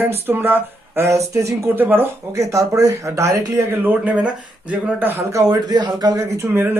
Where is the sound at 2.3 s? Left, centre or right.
Right.